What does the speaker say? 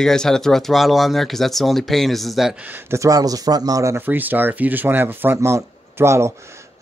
You guys how to throw a throttle on there, because that's the only pain is that the throttle's a front mount on a Freestar. If you just want to have a front mount throttle,